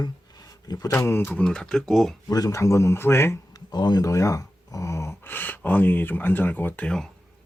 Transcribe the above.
이 포장 부분을 다 뜯고 물에 좀 담가 놓은 후에 어항에 넣어야 어항이 좀 안전할 것 같아요.